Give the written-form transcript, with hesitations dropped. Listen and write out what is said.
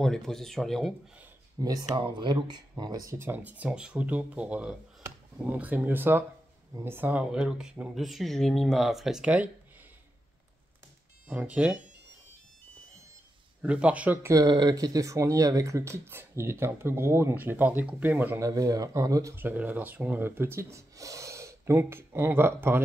Elle est posée sur les roues, mais ça a un vrai look. On va essayer de faire une petite séance photo pour vous montrer mieux ça, mais ça a un vrai look. Donc dessus, je lui ai mis ma FlySky. Ok. Le pare-choc qui était fourni avec le kit, il était un peu gros, donc je ne l'ai pas redécoupé. Moi, j'en avais un autre, j'avais la version petite. Donc, on va parler.